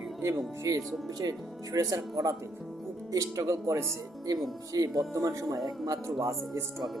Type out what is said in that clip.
এবং সে 24-এর স্বৈরাচার পড়াতে খুব স্ট্রাগল করেছে এবং সে বর্তমান সময় একমাত্র আছে স্ট্রাগল।